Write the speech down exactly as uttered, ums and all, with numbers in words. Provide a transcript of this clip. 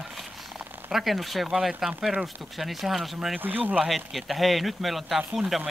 Rakennukseen valetaan perustuksia, niin sehän on semmoinen niin kuin juhlahetki, että hei, nyt meillä on tämä fundamentti.